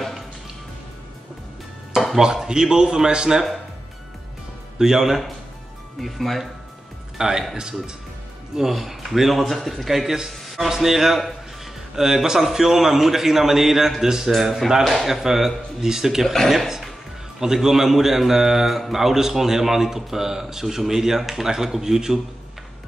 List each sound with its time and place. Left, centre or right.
2.1 s a man's voice: centre
4.7 s a man's voice: centre
7.2 s speech: centre
8.5 s a man's voice: centre
10.4 s a sound: centre
10.7 s a man's voice: centre
14.3 s a man's voice: centre